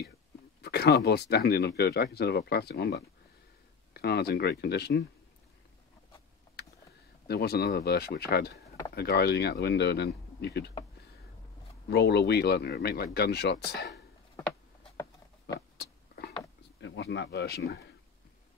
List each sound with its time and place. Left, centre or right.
0.6 s speech: left
7.2 s speech: left
11.9 s speech: left
15.8 s a sound: left
16.8 s speech: left